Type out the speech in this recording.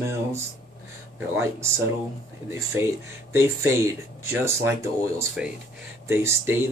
Smells. They're light and subtle, and they fade. They fade just like the oils fade. They stay.